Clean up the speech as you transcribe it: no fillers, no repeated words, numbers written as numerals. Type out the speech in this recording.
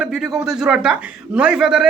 Beauty কবুতর জোড়াটা 9 ফেদারে।